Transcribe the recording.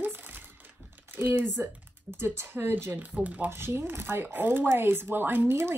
Is detergent for washing. I always, well, I nearly